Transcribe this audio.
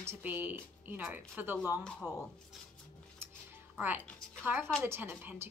To be, you know, for the long haul. All right, clarify the Ten of Pentacles.